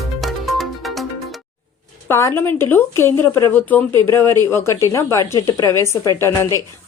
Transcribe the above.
పార్లమెంటులో కేంద్ర ప్రభుత్వం ఫిబ్రవరి 1న బడ్జెట్ ప్రవేశపెట్టనుంది.